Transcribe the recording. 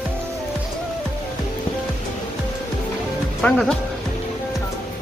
Saan ka?